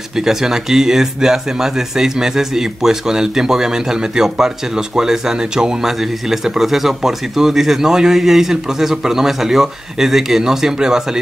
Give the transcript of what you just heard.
Explicación aquí es de hace más de 6 meses y pues con el tiempo obviamente han metido parches, los cuales han hecho aún más difícil este proceso. Por si tú dices: "No, yo ya hice el proceso pero no me salió", es de que no siempre va a salir.